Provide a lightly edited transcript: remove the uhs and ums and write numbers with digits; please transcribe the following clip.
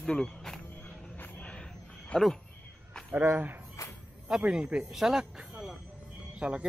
Dulu. Aduh, ada apa ini, Pe? Salak. Salak. Salak.